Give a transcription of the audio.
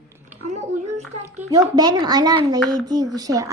Ama uyursak geç. Yok, benim alarmla 7 şey.